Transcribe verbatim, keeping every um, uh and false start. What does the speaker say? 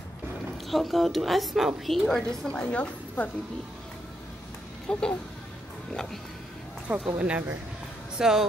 Coco, do I smell pee or did somebody else puppy pee? Coco? No. Coco would never. So.